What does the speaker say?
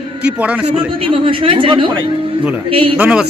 কি পড়ান স্কুলে? সভাপতি মহাশয় যেন ধন্যবাদ।